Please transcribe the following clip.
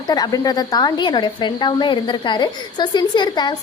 அப்படின்றத தாண்டி என்னுடைய ஃப்ரெண்டாவுமே இருந்திருக்காரு. So sincere thanks.